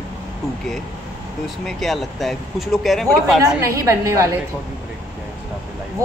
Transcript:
2 के, तो इसमें क्या लगता है? कुछ लोग कह रहे हैं बड़ी वो विनर नहीं बनने वाले थे। रिकॉर्ड भी ब्रेक किया इंस्टा पे लाइव।